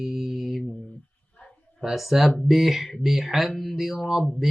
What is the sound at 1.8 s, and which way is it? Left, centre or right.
Speech, centre.